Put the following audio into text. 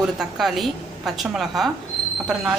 ஒரு தக்காளி, பச்சை மிளகா, அப்புறம் 4